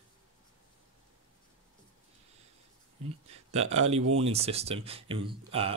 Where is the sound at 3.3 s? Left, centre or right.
Centre.